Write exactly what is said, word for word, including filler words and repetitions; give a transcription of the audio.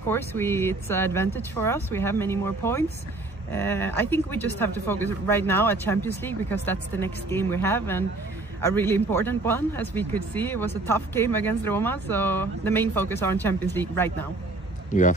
Course, we it's an advantage for us. We have many more points. Uh, I think we just have to focus right now at Champions League because that's the next game we have and a really important one. As we could see, it was a tough game against Roma, so the main focus on Champions League right now. You have.